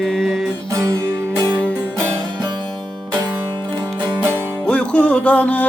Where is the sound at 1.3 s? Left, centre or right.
Right.